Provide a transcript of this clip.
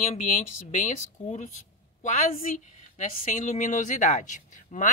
Em ambientes bem escuros, quase, né, sem luminosidade.